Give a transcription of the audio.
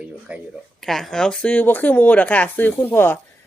อยู่ใครอยู่ดอก ค่ะเอาซื้อบ่คือหมู่ดอกค่ะ ซื้อคุณพ่อ